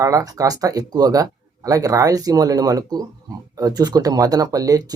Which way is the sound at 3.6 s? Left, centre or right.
Right.